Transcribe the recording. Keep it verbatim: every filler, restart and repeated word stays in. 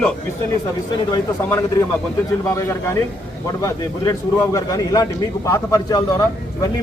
విశ్వని విశ్వని వయసుతో సమానంగా తిరిగి మా కొంచెం చిన్న బాబాయ్ గారు కానీ, బుదిరెడ్డి సూరిబాబు గారు కానీ, ఇలాంటి మీకు పాత పరిచయాల ద్వారా ఇవన్నీ.